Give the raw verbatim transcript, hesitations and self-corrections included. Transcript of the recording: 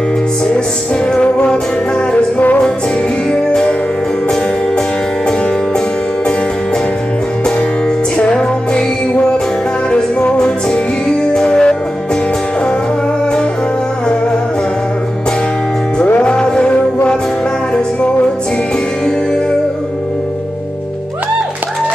Sister, what matters more to you? Tell me what matters more to you. Ah, brother, what matters more to you?